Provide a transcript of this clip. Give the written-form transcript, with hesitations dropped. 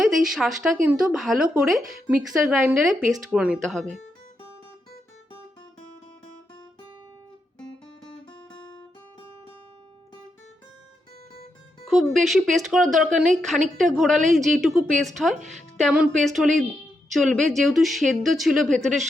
এই শাঁসটা কিন্তু ভালো করে মিক্সার গ্রাইন্ডারে পেস্ট করে নিতে হবে। খুব বেশি পেস্ট করার দরকার নেই, খানিকটা ঘোরালেই যেইটুকু পেস্ট হয় তেমন পেস্ট হলেই চলবে। যেহেতু সেদ্ধ ছিল, ভেতরে।